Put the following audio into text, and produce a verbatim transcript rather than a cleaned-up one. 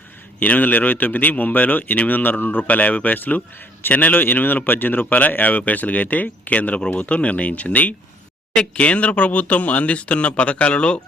ఎనిమిది వందల ఇరవై తొమ్మిది, ముంబైలో ఎనిమిది వందల రెండు రూపాయల యాభై పైసలు, చెన్నైలో ఎనిమిది వందల పద్దెనిమిది రూపాయల యాభై పైసలుగా అయితే కేంద్ర ప్రభుత్వం నిర్ణయించింది. అయితే కేంద్ర ప్రభుత్వం అందిస్తున్న పథకాలలో.